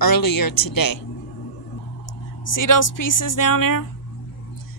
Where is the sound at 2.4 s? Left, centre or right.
Left.